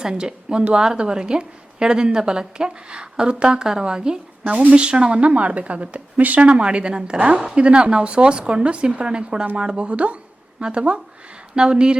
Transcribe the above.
ಸಂಜೆ ಒಂದು ವಾರದವರೆಗೆ ಎಡದಿಂದ ಬಲಕ್ಕೆ ವೃತ್ತಾಕಾರವಾಗಿ ನಾವು ಮಿಶ್ರಣವನ್ನು ಮಾಡಬೇಕಾಗುತ್ತೆ. ಮಿಶ್ರಣ ಮಾಡಿದ ನಂತರ ಇದನ್ನು ನಾವು ಸೋಸ್ಕೊಂಡು ಸಿಂಪರಣೆ ಕೂಡ ಮಾಡಬಹುದು, ಅಥವಾ ನಾವು ನೀರಿನ.